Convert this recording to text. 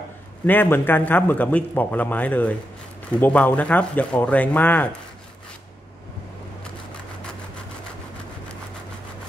แนบเหมือนกันครับเหมือนกับมีดปอกผลไม้เลยถูเบาๆนะครับอย่าออกแรงมาก